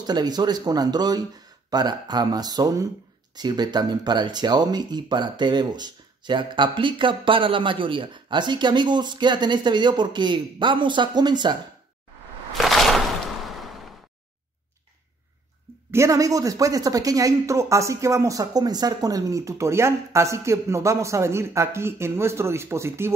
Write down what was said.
Televisores con Android, para Amazon, sirve también para el Xiaomi y para TV Box. O sea, aplica para la mayoría. Así que amigos, quédate en este video porque vamos a comenzar. Bien amigos, después de esta pequeña intro, así que vamos a comenzar con el mini tutorial. Así que nos vamos a venir aquí en nuestro dispositivo.